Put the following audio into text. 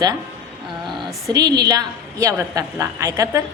श्रीलीला या वृत्तातला ऐका तर.